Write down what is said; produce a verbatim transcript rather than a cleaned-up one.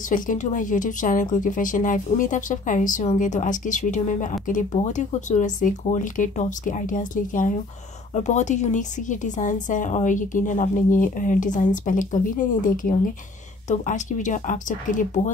Welcome to my YouTube channel Cookie Fashion Life। उम्मीद आप सब खैरियत से होंगे। तो आज की इस वीडियो में मैं आपके लिए बहुत ही खूबसूरत से गोल्ड के टॉप्स के आइडियाज़ लेके आई हूँ और बहुत ही यूनिक से ये डिज़ाइंस हैं और यकीनन आपने ये डिज़ाइंस पहले कभी नहीं देखे होंगे। तो आज की वीडियो आप सबके लिए बहुत।